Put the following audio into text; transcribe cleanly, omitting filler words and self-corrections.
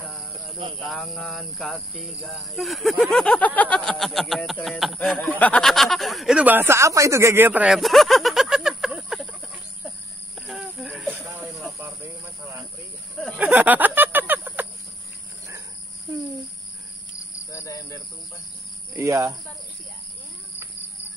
Aduh, tangan, kaki, guys. Gegetret. Itu bahasa apa itu gegetret? Kita lain lapar deui mah salapri. Itu ada ember tumpah. Iya.